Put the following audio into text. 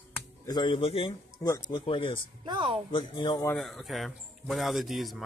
Is that you looking? Look where it is. No. Look, you don't want to. Okay. One out of the D is mine.